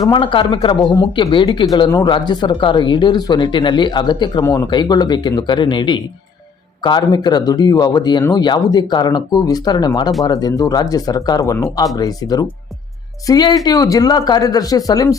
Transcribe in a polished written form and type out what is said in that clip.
ನಿರ್ಮಾಣ ಕಾರ್ಮಿಕರ ಬಹುಮುಖ್ಯ ಬೇಡಿಕೆಗಳನ್ನು ರಾಜ್ಯ ಸರ್ಕಾರ ಈಡೇರಿಸುವ ನಿಟ್ಟಿನಲ್ಲಿ ಅಗತ್ಯ ಕ್ರಮವನ್ನು ಕೈಗೊಳ್ಳಬೇಕೆಂದು ಕರೆ ನೀಡಿ, ಕಾರ್ಮಿಕರ ದುಡಿಯುವ ಅವಧಿಯನ್ನು ಯಾವುದೇ ಕಾರಣಕ್ಕೂ ವಿಸ್ತರಣೆ ಮಾಡಬಾರದೆಂದು ರಾಜ್ಯ ಸರ್ಕಾರವನ್ನು ಆಗ್ರಹಿಸಿದರು. ಸಿಐಟಿಯು ಜಿಲ್ಲಾ ಕಾರ್ಯದರ್ಶಿ ಸಲೀಂ.